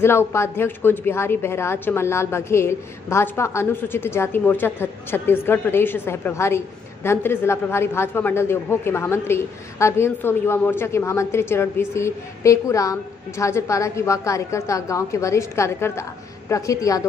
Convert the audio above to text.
जिला उपाध्यक्ष कुंज बिहारी बेहरा, चमनलाल बघेल, भाजपा अनुसूचित जाति मोर्चा छत्तीसगढ़ प्रदेश सह प्रभारी, धमतरी जिला प्रभारी भाजपा मंडल देवभोग के महामंत्री अरविंद सोम, युवा मोर्चा के महामंत्री चरण बीसी पेकूराम, झाजरपारा की युवा कार्यकर्ता, गांव के वरिष्ठ कार्यकर्ता प्रखित यादव।